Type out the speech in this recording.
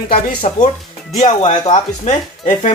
का भी सपोर्ट दिया हुआ है, तो आप इसमें FM।